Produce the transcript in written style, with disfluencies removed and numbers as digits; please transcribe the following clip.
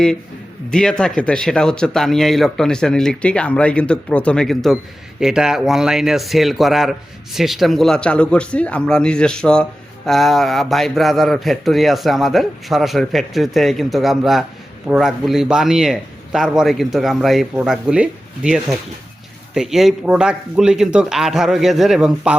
দিয়ে থাকে, তো সেটা হচ্ছে তানিয়া electronics and electric. আমরাই কিন্তু প্রথমে কিন্তু এটা অনলাইনে সেল করার সিস্টেমগুলো চালু করছি। আমরা নিজস্ব ভাই ব্রাদারের ফ্যাক্টরি আছে আমাদের, সরাসরি ফ্যাক্টরিতে কিন্তু আমরা প্রোডাক্টগুলি বানিয়ে তারপরে কিন্তু আমরা এই প্রোডাক্টগুলি দিয়ে থাকি। তো এই প্রোডাক্টগুলি কিন্তু 18 গেজের এবং।